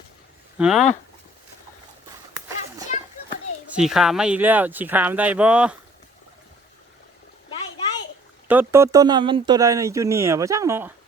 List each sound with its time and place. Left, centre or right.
0.6 s speech: centre
2.3 s a sound: centre
3.7 s speech: centre
8.4 s speech: centre